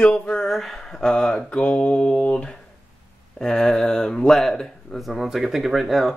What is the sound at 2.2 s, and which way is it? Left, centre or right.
Speech, left.